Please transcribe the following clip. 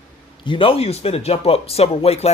You know he was finna jump up several weight classes.